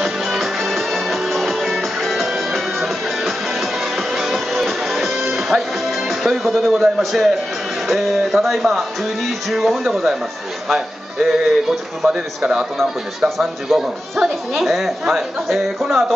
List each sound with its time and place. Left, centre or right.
0.0 s music: centre
7.0 s a woman's voice: centre
13.4 s a woman's voice: centre